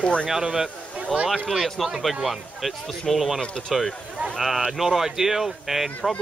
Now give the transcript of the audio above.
Pouring out of it. Luckily it's not the big one, it's the smaller one of the two. Not ideal, and probably.